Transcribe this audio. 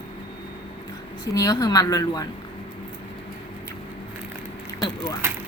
ชิ้นนี้ก็คือมันล้วนๆหนึบว่ะ